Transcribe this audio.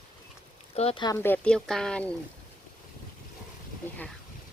ก็ทำแบบเดียวกัน นี่ค่ะ